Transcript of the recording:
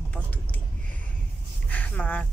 Un po' tutti. Ma